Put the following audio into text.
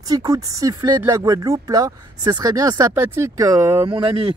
Petit coup de sifflet de la Guadeloupe, là, ce serait bien sympathique, mon ami.